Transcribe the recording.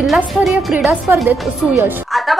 जिल्हास्तरीय क्रीडा स्पर्धेत सुयश. आता.